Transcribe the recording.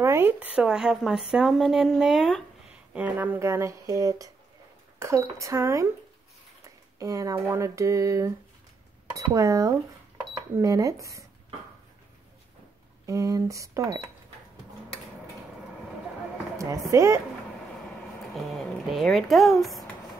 Right, so I have my salmon in there, and I'm gonna hit cook time, and I want to do 12 minutes and start. That's it. And there it goes.